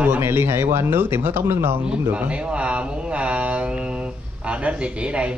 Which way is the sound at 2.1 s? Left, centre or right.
Right.